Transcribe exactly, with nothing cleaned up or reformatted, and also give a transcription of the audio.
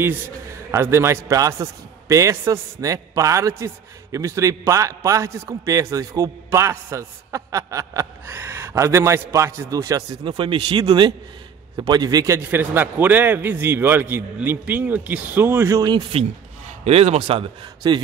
As demais peças, peças, né? Partes. Eu misturei pa- partes com peças e ficou passas. As demais partes do chassi que não foi mexido, né? Você pode ver que a diferença na cor é visível. Olha aqui, limpinho, aqui sujo, enfim. Beleza, moçada? Vocês